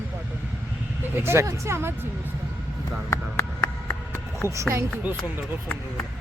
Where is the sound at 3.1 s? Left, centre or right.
Left.